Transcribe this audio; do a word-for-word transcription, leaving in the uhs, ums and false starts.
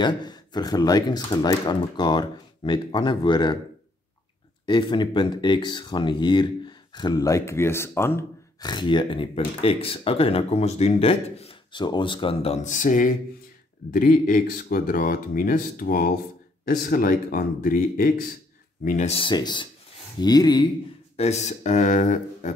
Vergelykings gelyk aan mekaar. Met ander woorde, f in die punt x gaan hier gelyk wees aan g in die punt x. Ok, nou kom ons doen dit. So ons kan dan sê drie x kwadraat minus twaalf is gelyk aan drie x minus ses. Hierdie is 'n 'n